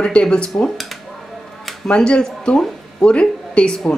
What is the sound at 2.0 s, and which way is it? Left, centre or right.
A woman's voice, centre.